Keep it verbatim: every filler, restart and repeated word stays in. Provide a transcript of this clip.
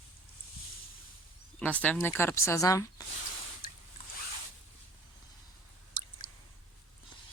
Następny karp sezam.